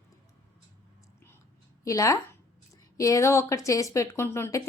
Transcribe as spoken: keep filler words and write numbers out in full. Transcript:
ఇలా ఏదో ఒకటి చేసి పెట్టుకుంటుంటే.